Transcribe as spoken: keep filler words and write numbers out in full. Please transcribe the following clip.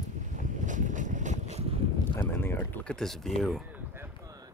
I'm in the Arctic. Look at this view.